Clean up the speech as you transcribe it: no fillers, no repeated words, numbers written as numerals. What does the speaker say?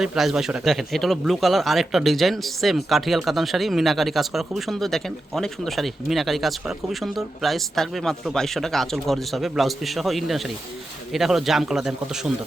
Price 2200 টাকা। দেখেন এটা হলো ব্লু কালার আরেকটা ডিজাইন, সেম কাঠিয়াল কাতান শাড়ি, মিনাকারি কাজ করা, খুবই সুন্দর। দেখেন অনেক সুন্দর শাড়ি, মিনাকারি কাজ করা, খুবই সুন্দর। প্রাইস থাকবে মাত্র 2200 টাকা। আঁচল গর্জিয়াস হবে, ব্লাউজ পিস সহ ইন্ডিয়ান শাড়ি। এটা হলো জাম কালার, দেখেন কত সুন্দর।